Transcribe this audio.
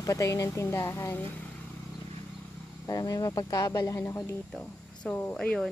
Patayo ng tindahan. Para may mapagkaabalahan ako dito. So, ayun.